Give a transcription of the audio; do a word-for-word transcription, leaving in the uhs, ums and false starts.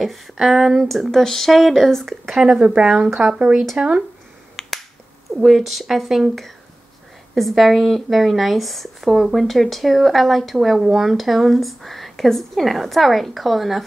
And the shade is kind of a brown coppery tone, which I think is very, very nice for winter too. I like to wear warm tones because, you know, it's already cold enough.